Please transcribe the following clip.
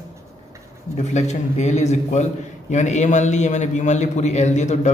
Deflection del is equal, ये मैंने ए मान ली, ये मैंने बी मान ली, पूरी एल दी, तो।